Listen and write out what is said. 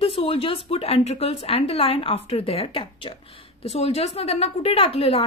The soldiers put Androcles and the lion after their capture? तर सोल्जर्सनं त्यांना कुठे टाकलेलं?